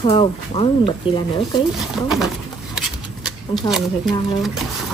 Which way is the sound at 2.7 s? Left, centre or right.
Centre.